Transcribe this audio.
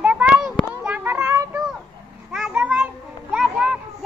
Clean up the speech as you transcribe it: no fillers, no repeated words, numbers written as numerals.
भाई क्या कर रहा है तू? राधा भाई जा जा।